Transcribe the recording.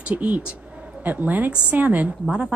To eat. Atlantic salmon modified.